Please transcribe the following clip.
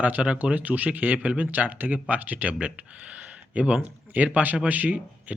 নাড়াচাড়া করে চুষে খেয়ে ফেলবেন 4 থেকে 5টি ট্যাবলেট। এবং এর পাশাপাশি।